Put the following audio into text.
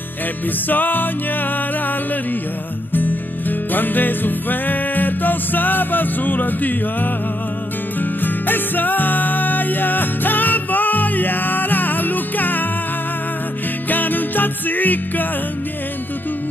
E bisogna l'alleria, quando hai sofferto sapa sulla Dio. E sai a voglia la Luca, che non ci azzecca niente tu.